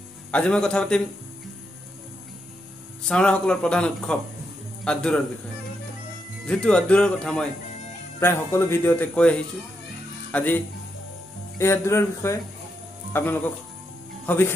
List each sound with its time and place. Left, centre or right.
0.3 s speech: centre
3.1 s speech: centre
6.4 s speech: centre